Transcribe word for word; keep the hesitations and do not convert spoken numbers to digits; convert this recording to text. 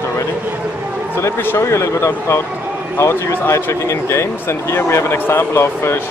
Already. So let me show you a little bit about how to use eye tracking in games, and here we have an example of uh,